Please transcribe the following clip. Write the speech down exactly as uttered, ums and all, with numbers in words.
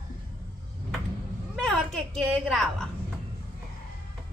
Mejor que quede grabado.